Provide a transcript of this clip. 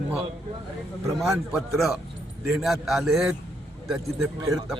प्रमाणपत्र देण्यात आले, त्याची ते फेर.